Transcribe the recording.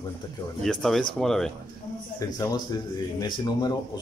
¿Y esta vez cómo la ve? Pensamos en ese número.